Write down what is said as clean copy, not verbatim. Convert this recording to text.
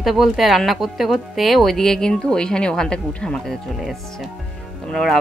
বলতে বলতে রান্না করতে করতে ওইদিকে কিন্তু ঐশানি ওখান থেকে উঠে আমার কাছে চলে এসছে। তোমরা ওর।